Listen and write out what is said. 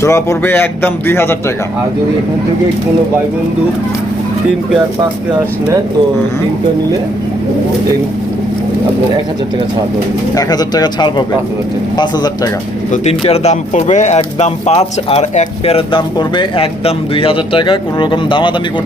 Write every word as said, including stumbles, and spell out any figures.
জোড়া পড়বে একদম দুই হাজার টাকা। আর যদি এখান থেকে কোনো ভাই বন্ধু তিন পেয়ার পাঁচ পেয়ার নেয়, তো তিন পেয়ার নিলে এই আপনার এক হাজার টাকা ছাড় পাবে। এক হাজার টাকা ছাড় পাবে। পাঁচ হাজার টাকা। পাঁচ হাজার টাকা। তো তিন পেয়ার দাম পড়বে একদম পাঁচ, আর এক পেয়ারের দাম পড়বে একদম দুই হাজার টাকা। কোনো রকম দামাদামি করতে।